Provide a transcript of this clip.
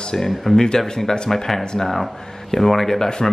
Soon. I've moved everything back to my parents now. Yeah, when I get back from